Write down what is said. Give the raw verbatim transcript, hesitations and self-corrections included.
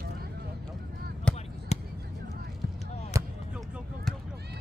Go, go, go, go, go.